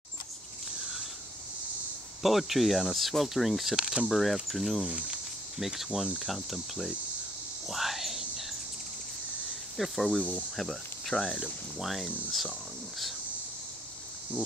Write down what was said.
Poetry on a sweltering September afternoon makes one contemplate wine. Therefore, we will have a triad of wine songs. We'll